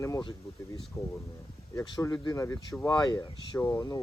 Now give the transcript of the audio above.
Не можуть бути військовими. Якщо людина відчуває, що ну.